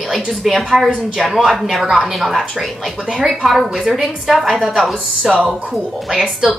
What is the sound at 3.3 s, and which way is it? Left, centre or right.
A woman's voice, centre.